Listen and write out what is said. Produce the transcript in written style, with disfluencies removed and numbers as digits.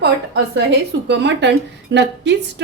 पट असं हे सुकं मटण नक्कीच.